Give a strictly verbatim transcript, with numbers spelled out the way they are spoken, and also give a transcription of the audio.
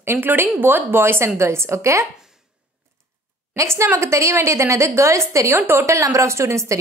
Including both boys and girls. Okay, next நமக்கு தெரிய வேண்டியது என்னது? கேர்ள்ஸ் தெரியும், total number of students தெரியும்.